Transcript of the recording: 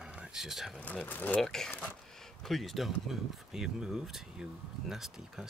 Let's just have a little look. Please don't move. You've moved, you nasty